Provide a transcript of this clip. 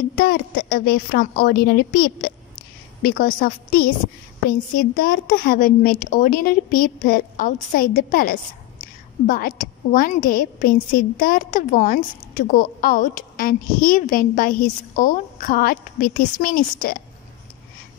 Siddhartha away from ordinary people. Because of this, Prince Siddhartha haven't met ordinary people outside the palace. But one day Prince Siddhartha wants to go out and he went by his own cart with his minister.